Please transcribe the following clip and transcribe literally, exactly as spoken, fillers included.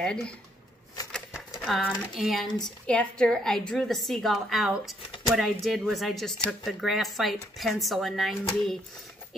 Um, and after I drew the seagull out, what I did was I just took the graphite pencil, a nine B,